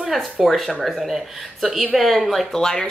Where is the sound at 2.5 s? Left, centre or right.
Centre.